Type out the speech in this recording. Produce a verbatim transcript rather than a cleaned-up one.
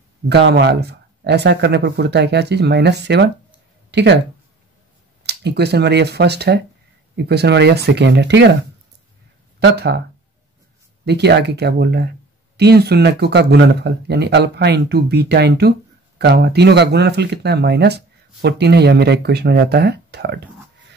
Gamma alpha. ऐसा करने पर पूरता है क्या चीज, माइनस सेवन, ठीक है। इक्वेशन हमारा ये फर्स्ट है, इक्वेशन हमारा यह सेकेंड है, ठीक है ना। तथा देखिए आगे क्या बोल रहा है, तीन शून्यकों का गुणनफल यानी alpha into beta into gamma, तीनों का गुणनफल कितना है, माइनस फोर्टीन है। यह मेरा इक्वेशन हो जाता है थर्ड।